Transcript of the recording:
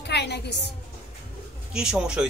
খাই না কিছু। কি সমস্যা?